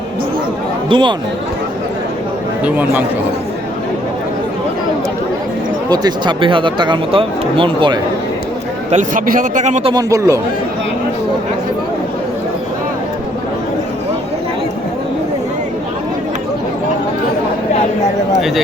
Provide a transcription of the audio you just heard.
দুমন, দুমন মাংস হবে। 25-26 হাজার টাকার মতো মন পড়ে। তাহলে 26,000 টাকার মতো মন পড়লো। এই যে।